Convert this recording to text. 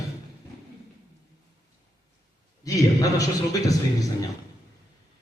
Дія, треба щось робити своїми знаннями.